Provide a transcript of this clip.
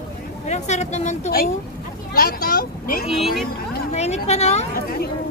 Walang sarap naman to, oh. Plataw? Init. Mainit pa, no?